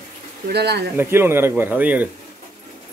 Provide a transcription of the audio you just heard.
சுடலாம். இந்த கீழே ஒன்று கிடக்கு பாரு, அதையும் எடு.